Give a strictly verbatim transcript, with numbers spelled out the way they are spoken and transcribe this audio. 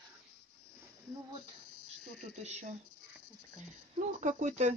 Ну вот, что тут еще? Ну, какой-то.